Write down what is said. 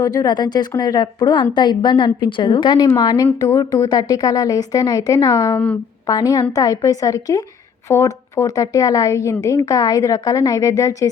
రోజు వ్రతం చేసుకునేటప్పుడు అంత ఇబ్బంది అనిపించదు. ఇంకా నేను మార్నింగ్ 2, 2:30కి అలా లేస్తేనైతే నా పని అంతా అయిపోయేసరికి 4, 4:30 అలా అయ్యింది. ఇంకా 5 రకాల నైవేద్యాలు చేసి.